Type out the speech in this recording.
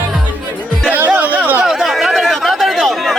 দাও, দাও, দাও, তাড়াতাড়ি দাও, তাড়াতাড়ি দাও।